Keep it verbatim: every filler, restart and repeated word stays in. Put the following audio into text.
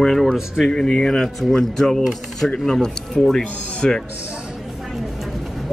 Win or to Steve, Indiana to win doubles, ticket number forty-six.